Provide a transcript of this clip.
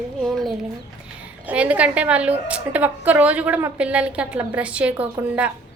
ఏం లేదు, ఎందుకంటే వాళ్ళు అంటే ఒక్క రోజు కూడా మా పిల్లలకి అట్లా బ్రష్ చేయకోకుండా.